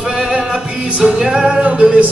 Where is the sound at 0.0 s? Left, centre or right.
Right.